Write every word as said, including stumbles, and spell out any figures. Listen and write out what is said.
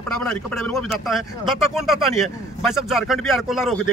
कपड़ा बना रही, कपड़े वो भी दाता है। दाता कौन दाता नहीं है भाई साहब? झारखंड बिहार कोला रोक दे।